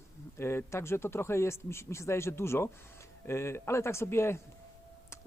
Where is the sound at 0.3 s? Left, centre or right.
Left.